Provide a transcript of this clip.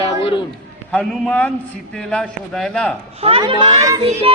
वरून हनुमान सीतेला शोधायला. हनुमान.